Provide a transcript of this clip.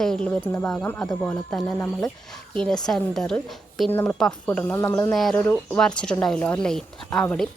സൈഡിൽ വരുന്ന ഭാഗം, അതുപോലെ തന്നെ നമ്മൾ ഇതിന്റെ സെൻറ്റർ, പിന്നെ നമ്മൾ പഫ് ഇടണം. നമ്മൾ നേരെ ഒരു വരച്ചിട്ടുണ്ടായല്ലോ ലൈൻ, അവിടെ.